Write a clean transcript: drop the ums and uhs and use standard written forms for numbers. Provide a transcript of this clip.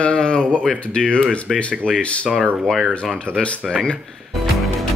What we have to do is basically solder wires onto this thing.